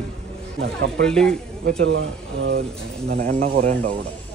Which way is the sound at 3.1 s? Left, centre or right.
Right.